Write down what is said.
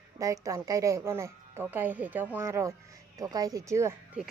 Đây toàn cây đẹp luôn này, có cây thì cho hoa rồi, có cây thì chưa. Thì.